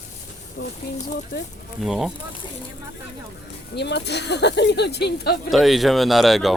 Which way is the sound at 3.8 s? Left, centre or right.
Left.